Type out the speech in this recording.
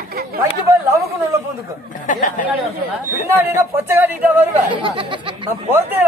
கைக்கு போய் லவுக்குன்னு உள்ள பூந்துக்கும். பின்னாடி என்ன பொச்சை காட்டிட்டா வருவேன். நான் பொறுத்தே.